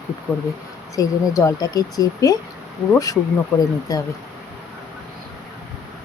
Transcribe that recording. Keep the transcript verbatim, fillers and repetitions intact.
করবে, সেই জন্য জলটাকে চেপে পুরো শুকনো করে নিতে হবে।